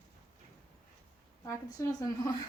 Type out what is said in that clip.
Arkadaşım nasıl?